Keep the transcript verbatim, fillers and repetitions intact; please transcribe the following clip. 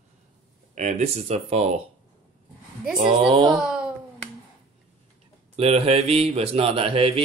And this is the phone. This is the Oh. phone. Little heavy, but it's not that heavy.